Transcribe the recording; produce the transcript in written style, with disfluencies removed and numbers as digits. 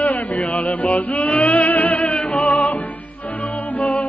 Mi alma lleva.